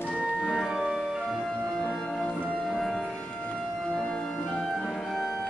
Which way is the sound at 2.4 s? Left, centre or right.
Centre.